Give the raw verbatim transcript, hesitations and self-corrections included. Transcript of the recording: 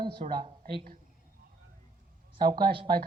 सोडा. एक. सावकाश पाय.